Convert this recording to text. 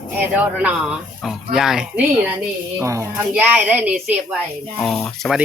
แอดอรนอ อ๋อ ยาย นี่นะนี่ อ๋อ ทางยายได้นี่เสียบไว้ อ๋อ สวัสดี.